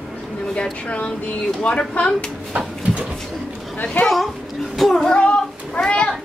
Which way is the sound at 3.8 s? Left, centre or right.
Left.